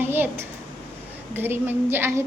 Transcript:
नाही आहेत घरी, म्हणजे आहेत.